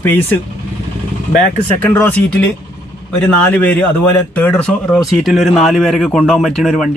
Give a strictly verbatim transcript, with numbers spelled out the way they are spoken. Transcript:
Space back second row സീറ്റിൽ ഒരു നാല് പേര്, അതുപോലെ തേർഡ് റോ സീറ്റിൽ ഒരു നാല് പേരൊക്കെ കൊണ്ടുപോകാൻ പറ്റുന്ന ഒരു വണ്ടി.